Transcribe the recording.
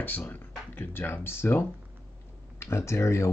Excellent. Good job, Syl. That's area